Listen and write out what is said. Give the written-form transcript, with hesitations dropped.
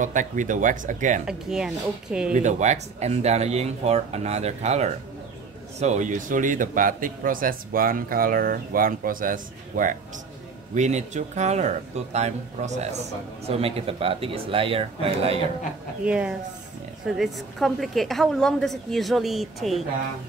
Protect with the wax again. Again, okay. With the wax and dyeing for another color. So usually the batik process one color, one process wax. We need two color, two time process. So make it the batik is layer by layer. Yes. So it's complicated. How long does it usually take?